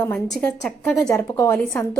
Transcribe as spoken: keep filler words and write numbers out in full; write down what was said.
మంచిగా చక్కగా జరుపుకోవాలి. సంతో.